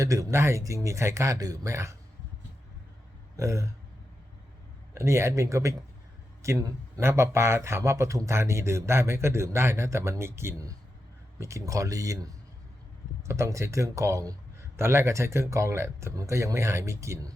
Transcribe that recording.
ดื่มได้จริงๆมีใครกล้าดื่มไหมอ่ะ เออ อันนี้แอดมินก็ไป กินน้ำประปาถามว่าปทุมธานีดื่มได้ไหมก็ดื่มได้นะแต่มันมีกลิ่นคลอรีน ก็ต้องใช้เครื่องกรองตอนแรกก็ใช้เครื่องกรองแหละแต่มันก็ยังไม่หายมีกลิ่น